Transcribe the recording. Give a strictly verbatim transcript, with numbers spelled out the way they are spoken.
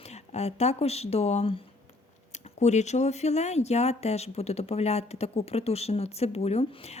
Також до курячого філе я теж буду додавати таку протушену цибулю.